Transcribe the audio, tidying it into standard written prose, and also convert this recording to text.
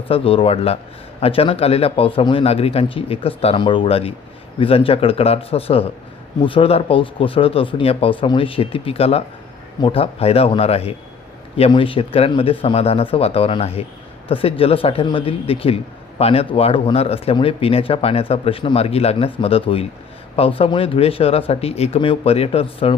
जोर वाढला. अचानक आलेल्या पावसामुळे नागरिकांची एकच तारांबळ उडाली. विजांच्या कडकडाटासह मुसळधार पाऊस कोसळत असून या पावसामुळे शेती पिकाला मोठा फायदा होणार आहे. यामुळे शेतकऱ्यांमध्ये समाधानाचं वातावरण आहे. तसेच जलसाठ्यांमधील देखील पाण्यात वाढ होणार असल्यामुळे पिण्याच्या पाण्याचा प्रश्न मार्गी लागण्यास मदत होईल. पावसामुळे धुळे शहरासाठी एकमेव पर्यटन स्थळ.